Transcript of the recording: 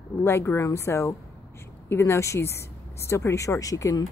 leg room, so even though she's still pretty short, she can